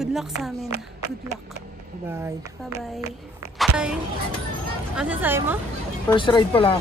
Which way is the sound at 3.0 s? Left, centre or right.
Centre.